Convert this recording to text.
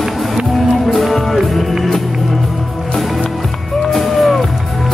Україна.